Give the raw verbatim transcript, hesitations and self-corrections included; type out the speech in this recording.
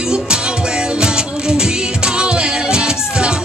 You are well loved, we are well loved. Stop.